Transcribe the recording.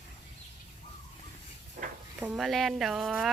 ผมมาแลนดอ